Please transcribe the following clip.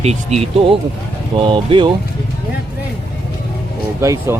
Dito oh. Grabe oh. Oh guys oh.